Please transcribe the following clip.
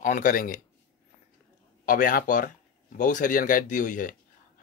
On करेंगे। अब यहाँ पर बहुत सारी जानकारी दी हुई है।